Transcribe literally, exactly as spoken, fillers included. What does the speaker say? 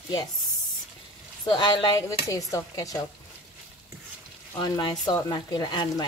Yes. So I like the taste of ketchup on my salt mackerel and my